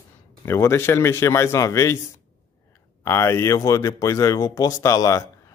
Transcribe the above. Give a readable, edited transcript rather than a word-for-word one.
Eu vou deixar ele mexer mais uma vez. Aí depois eu vou postar lá.